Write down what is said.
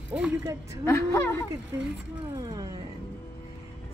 Oh, you got two. Look at this one.